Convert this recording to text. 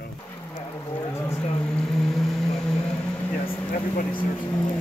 Paddle boards and stuff. But yes, everybody surfs in the